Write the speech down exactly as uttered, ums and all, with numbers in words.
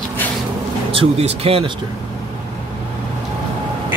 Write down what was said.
to this canister.